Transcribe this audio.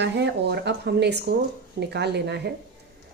है और अब हमने इसको निकाल लेना है।